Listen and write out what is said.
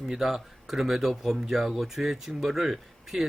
그럼에도 범죄하고 주의 징벌을 피해.